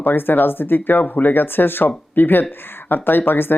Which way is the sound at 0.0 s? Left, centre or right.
Left.